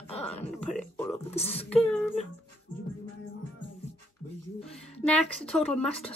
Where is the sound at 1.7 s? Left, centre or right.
Centre.